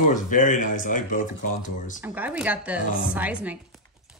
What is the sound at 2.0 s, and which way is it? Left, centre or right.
Speech, centre.